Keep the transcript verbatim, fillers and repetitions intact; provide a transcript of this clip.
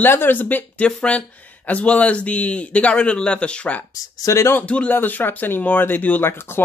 Leather is a bit different, as well as the, they got rid of the leather straps. So they don't do the leather straps anymore. They do like a cloth.